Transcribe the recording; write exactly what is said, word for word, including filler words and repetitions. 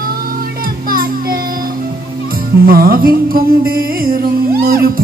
പാട്ട്. മാവിൻ കൊമ്പേറുന്നൊരു.